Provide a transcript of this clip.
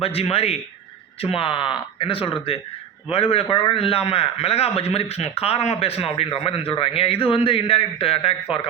பஜ்ஜி மாதிரி சும்மா என்ன சொல்கிறது, வலுவல குழகுழன்னு இல்லாமல் மிளகா பஜ்ஜி மாதிரி சும்மா காரமாக பேசணும் அப்படின்ற மாதிரி வந்து சொல்கிறாங்க. இது வந்து indirect attack for.